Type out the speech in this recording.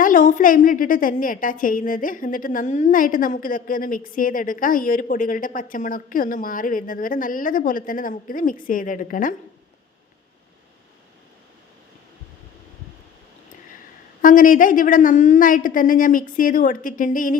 Law ഫ്ലെയിമിലിട്ടിട്ട് തന്നെ കേട്ടാ ചെയ്യുന്നത്. എന്നിട്ട് നന്നായിട്ട് നമുക്കിതൊക്കെ ഒന്ന് മിക്സ് ചെയ്തെടുക്കാം. ഈ ഒരു പൊടികളുടെ പച്ചമണമൊക്കെ ഒന്ന് മാറി വരുന്നത് വരെ നല്ലതുപോലെ തന്നെ നമുക്കിത് മിക്സ് ചെയ്തെടുക്കണം. അങ്ങനെ ഇതിവിടെ നന്നായിട്ട് തന്നെ ഞാൻ മിക്സ് ചെയ്ത് കൊടുത്തിട്ടുണ്ട്. ഇനി